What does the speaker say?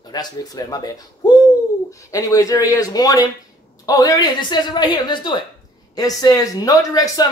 Oh, that's Ric Flair, my bad. Woo! Anyways, there he is, warning. Oh, there it is. It says it right here. Let's do it. It says, no direct sunlight.